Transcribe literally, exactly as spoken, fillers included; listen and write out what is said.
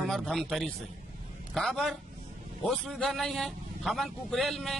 हमारे धमतरी से। काबर वो सुविधा नहीं है। हमन कुकरेल में।